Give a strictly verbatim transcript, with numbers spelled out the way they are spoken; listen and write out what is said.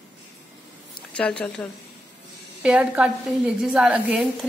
चल चल चल। Paired cartilages are again three.